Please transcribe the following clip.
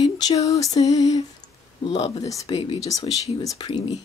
Joseph. Love this baby. Just wish he was preemie.